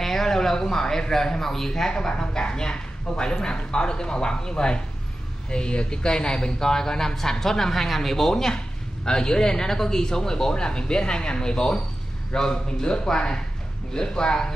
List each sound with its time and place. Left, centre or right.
0.0 s a man's voice: centre